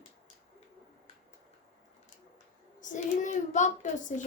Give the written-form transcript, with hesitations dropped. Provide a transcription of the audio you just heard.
Size şimdi bir bug göstereceğim.